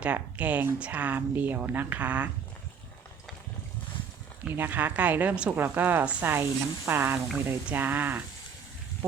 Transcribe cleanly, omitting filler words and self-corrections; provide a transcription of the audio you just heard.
จะแกงชามเดียวนะคะ นี่นะคะ ไก่เริ่มสุกแล้วก็ใส่น้ำปลาลงไปเลยจ้า